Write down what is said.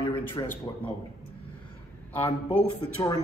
You're in transport mode. On both the Touring